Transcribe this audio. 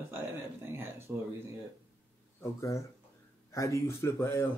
It's like everything happens for a reason, yeah. Okay. How do you flip a L?